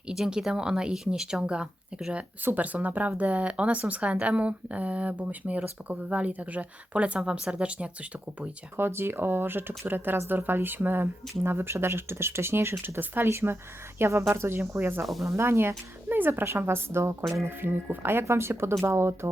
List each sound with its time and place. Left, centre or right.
0.1 s speech: centre
2.6 s speech: right
8.7 s a woman's voice: right
12.8 s speech: right
13.3 s a woman's voice: right
15.2 s a woman's voice: right
17.4 s a woman's voice: right